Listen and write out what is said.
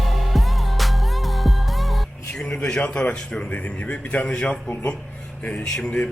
2 gündür de jant araştırıyorum dediğim gibi. Bir tane jant buldum. Şimdi.